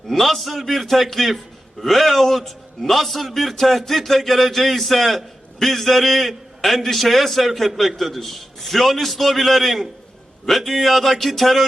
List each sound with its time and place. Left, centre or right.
0.1 s a man's voice: centre